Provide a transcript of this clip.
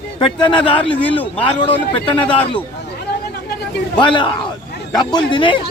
పెత్తనదారులు వీళ్ళు, మార్వాడోళ్ళు పెత్తనదారులు. వాళ్ళ డబ్బులు తిని.